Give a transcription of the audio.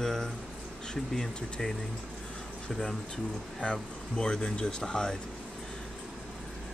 Should be entertaining for them to have more than just a hide.